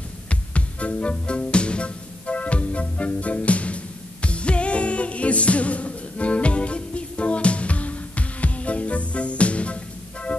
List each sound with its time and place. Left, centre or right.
0.3 s music: left